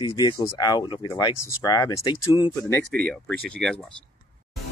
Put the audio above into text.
These vehicles out. Don't forget to like, subscribe, and stay tuned for the next video. Appreciate you guys watching.